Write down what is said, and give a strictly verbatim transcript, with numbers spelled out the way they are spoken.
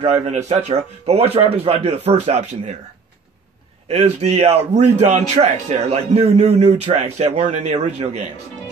Drive, and et cetera. But what happens if I do the first option here? Is the uh, redone tracks here, like new, new, new tracks that weren't in the original games.